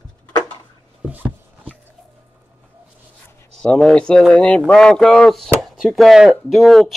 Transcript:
Somebody said they need Broncos. Two-car dual.